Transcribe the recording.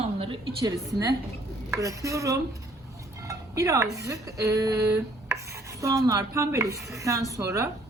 Soğanları içerisine bırakıyorum. Birazcık soğanlar pembeleştikten sonra.